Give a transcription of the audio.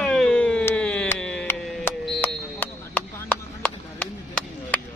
Kono gak diumpani makan itu dari ini.